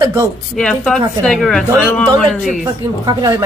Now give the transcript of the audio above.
The goats. Yeah, fuck cigarettes. I don't want one of these. Fucking crocodile.